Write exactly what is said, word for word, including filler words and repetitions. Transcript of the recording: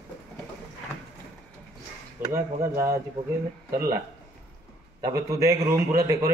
ପକା ପକା, ଯାହା ଅଛି ପକେଇଦେ, ସରିଲା। ତାପରେ ତୁ ଦେଖ, ରୁମ୍ ପୁରା ଡେକୋରେଟ୍।